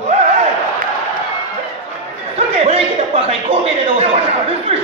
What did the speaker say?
Burayki pajay come de dos.